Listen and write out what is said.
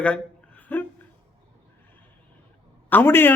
അവിടെയാണ്.